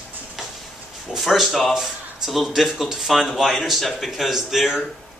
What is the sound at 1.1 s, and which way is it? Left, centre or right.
Speech, centre.